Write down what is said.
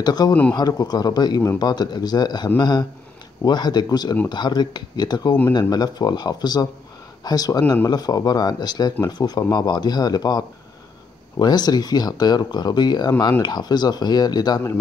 يتكون المحرك الكهربائي من بعض الأجزاء، أهمها: واحد، الجزء المتحرك يتكون من الملف والحافظة، حيث أن الملف عبارة عن أسلاك ملفوفة مع بعضها لبعض ويسري فيها التيار الكهربي. أما عن الحافظة فهي لدعم.